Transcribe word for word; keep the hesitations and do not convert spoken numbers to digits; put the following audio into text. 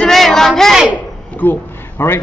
Very long. Hey! Cool. All right.